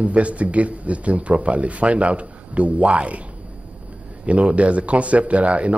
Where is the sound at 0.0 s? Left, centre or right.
Right.